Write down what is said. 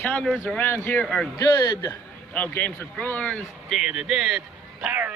Calendars around here are good. Oh, Games of Thrones, Day of the Dead, Power